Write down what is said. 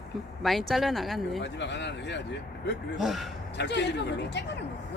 많이 잘려 나갔네. 마지막 하나는 해야지. 그래도 잘 깨지는 걸로.